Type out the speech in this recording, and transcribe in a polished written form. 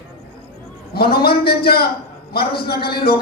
मनोमन त्यांच्या मार्गदर्शनाखाली.